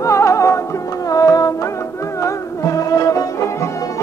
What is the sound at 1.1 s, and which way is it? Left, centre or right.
Music, left.